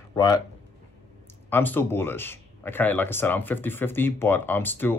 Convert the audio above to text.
Right? I'm still bullish. Okay, like I said, I'm 50-50, but I'm still